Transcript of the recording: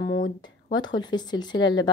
عمود وادخل في السلسلة اللي.